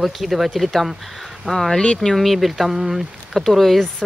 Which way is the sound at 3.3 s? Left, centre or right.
Centre.